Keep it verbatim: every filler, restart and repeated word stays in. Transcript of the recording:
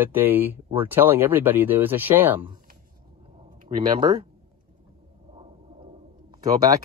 That they were telling everybody that it was a sham. Remember? Go back.